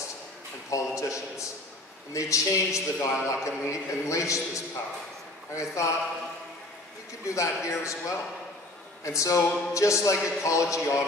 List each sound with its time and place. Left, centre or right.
0.7 s a man's voice: left
7.2 s a man's voice: left